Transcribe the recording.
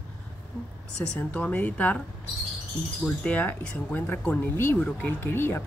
Se sentó a meditar y voltea y se encuentra con el libro que él quería.